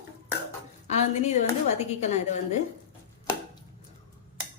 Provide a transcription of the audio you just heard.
வந்துன்னு இதை வந்து வதக்கிக்கலாம். இதை வந்து.